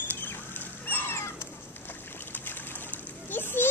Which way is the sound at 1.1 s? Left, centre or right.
Left.